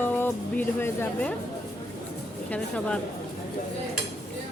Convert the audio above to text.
ভিড় হয়ে যাবে এখানে সবার।